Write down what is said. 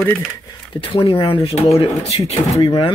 The 20 rounders are loaded with 223 Rem.